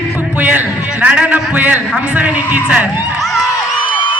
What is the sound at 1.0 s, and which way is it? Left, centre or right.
A man's voice, right.